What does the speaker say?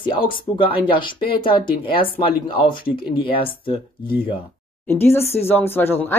Die Augsburger ein Jahr später den erstmaligen Aufstieg in die erste Liga. In dieser Saison 2001.